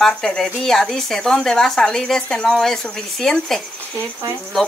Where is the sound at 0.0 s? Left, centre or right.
Centre.